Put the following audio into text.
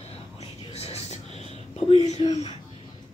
All you do is just pop it into them.